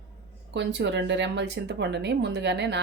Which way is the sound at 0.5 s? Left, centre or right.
Right.